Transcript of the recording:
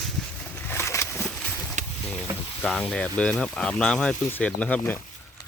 นี่ครับกลางแดดเลยนะครับ อาบน้ำให้เพิ่งเสร็จนะครับเนี่ย